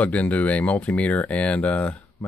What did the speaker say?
Plugged into a multimeter, and my